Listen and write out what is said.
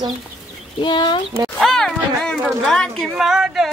Yeah. I remember back in my day.